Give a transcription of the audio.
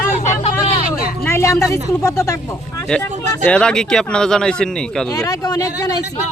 নাইলে আমরা স্কুল বন্ধ থাকবো। এর আগে কি আপনারা জানাইছেন নি কারোর? এর আগে অনেক জানাইছি।